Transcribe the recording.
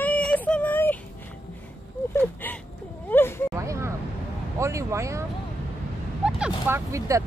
It's alive. Right arm. Only right arm. What the fuck with that?